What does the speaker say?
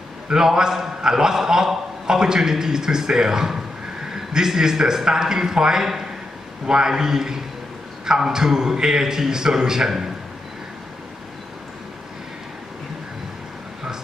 Lost a lot of opportunities to sell. This is the starting point why we come to AIT solution.